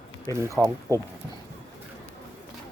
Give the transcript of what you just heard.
เป็นของกลุ่ม